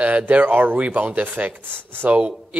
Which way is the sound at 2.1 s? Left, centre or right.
Right.